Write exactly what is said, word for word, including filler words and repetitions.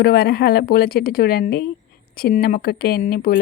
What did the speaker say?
వరహాల పూల చెట్టు చూడండి, చిన్న మొక్కకే ఎన్ని పూలు.